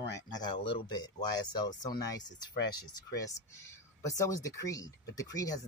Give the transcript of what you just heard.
Rent, and I got a little bit. YSL is so nice. It's fresh. It's crisp. But so is Decreed. But Decreed has a